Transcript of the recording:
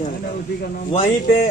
वहीं पे।